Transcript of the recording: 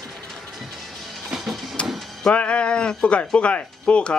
不，不可以，不可以，不可。